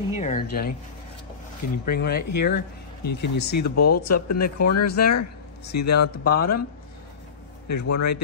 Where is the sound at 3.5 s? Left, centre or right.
Left.